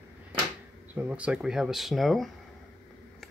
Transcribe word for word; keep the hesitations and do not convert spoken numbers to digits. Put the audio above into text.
So it looks like we have a snow.